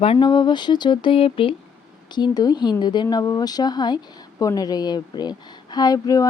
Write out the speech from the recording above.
আবার নববর্ষ 14ই এপ্রিল, কিন্তু হিন্দুদের নববর্ষ হয় 15ই এপ্রিল। Hi everyone.